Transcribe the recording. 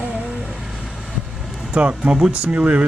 Так, мабуть, сміливий.